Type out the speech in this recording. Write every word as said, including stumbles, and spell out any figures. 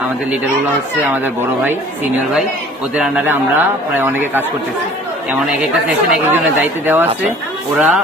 আমাদের লিডারগুলো হচ্ছে আমাদের বড় ভাই, সিনিয়র ভাই, ওদের আন্ডারে আমরা প্রায় অনেকে কাজ করতেছি। এমন এক একটা সেকশন এক একজনের দায়িত্ব দেওয়া আছে, ওরা।